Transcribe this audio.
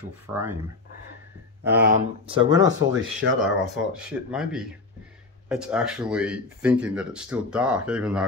Frame. So when I saw this shadow, I thought, shit, maybe it's actually thinking that it's still dark, even though